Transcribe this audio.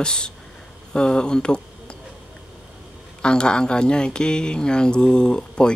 Terus untuk angka-angkanya iki nganggo apa?